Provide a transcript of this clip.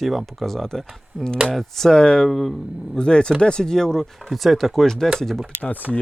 І вам показати. Це, здається, 10 євро, і це також 10 або 15 євро.